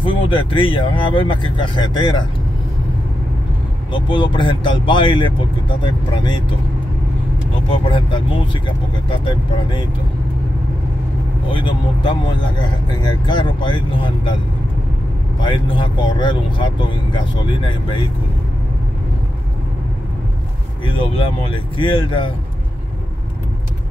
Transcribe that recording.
Fuimos de trilla, van a ver más que cajetera. No puedo presentar baile porque está tempranito. No puedo presentar música porque está tempranito. Hoy nos montamos en el carro para irnos a andar, para irnos a correr un rato en gasolina y en vehículo. Y doblamos a la izquierda.